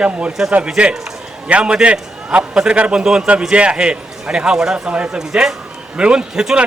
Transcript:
या मोर्चाचा विजय यामध्ये हा पत्रकार बंधूंचा विजय आहे आणि हा वडार समाजाचा विजय मिळवून खेचून.